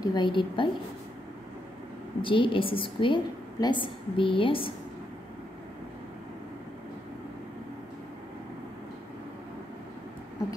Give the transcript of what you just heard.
Divided by J S square plus BS. Okay.